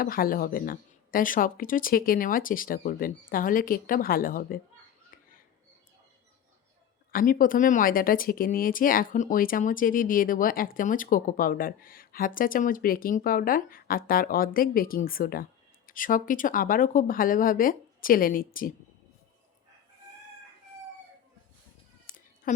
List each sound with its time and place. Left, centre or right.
0.0 s a woman's voice: left
7.1 s a woman's voice: left
22.1 s a sound: left